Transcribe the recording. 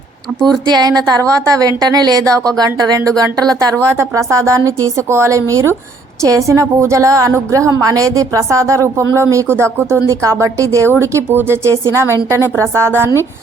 పూర్తి అయిన తర్వాత వెంటనే లేదా 1 గంట 2 గంటల తర్వాత ప్రసాదాన్ని తీసుకోవాలి. మీరు చేసిన పూజల అనుగ్రహం అనేది ప్రసాద రూపంలో మీకు దక్కుతుంది. కాబట్టి దేవుడికి పూజ చేసిన వెంటనే ప్రసాదాన్ని.